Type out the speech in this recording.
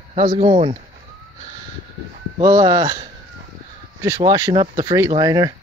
How's it going? Well, just washing up the Freightliner.